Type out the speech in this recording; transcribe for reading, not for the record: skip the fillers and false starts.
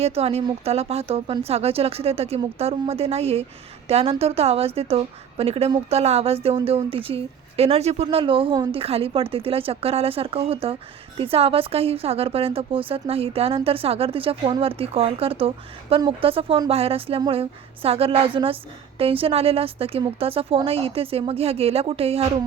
येतो आणि मुक्ताला पाहतो, पण सागरच्या लक्षात येतं की मुक्ता रूममध्ये नाही आहे. त्यानंतर तो आवाज देतो, पण इकडे मुक्ताला आवाज देऊन देऊन तिची एनर्जी पूर्ण लो होऊन ती खाली पडते. तिला चक्कर आल्यासारखं होतं. तिचा आवाज काही सागरपर्यंत पोहोचत नाही. त्यानंतर सागर तिच्या फोनवरती कॉल करतो, पण मुक्ताचा फोन बाहेर असल्यामुळे सागरला अजूनच टेन्शन आलेलं असतं की मुक्ताचा फोनही इथेच आहे, मग ह्या गेल्या कुठे, ह्या रूम.